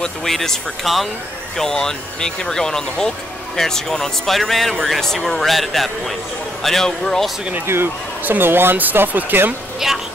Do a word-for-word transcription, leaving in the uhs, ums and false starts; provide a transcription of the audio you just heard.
What the wait is for Kong. Go on. Me and Kim are going on the Hulk. Parents are going on Spider-Man, and we're gonna see where we're at at that point. I know we're also gonna do some of the wand stuff with Kim. Yeah.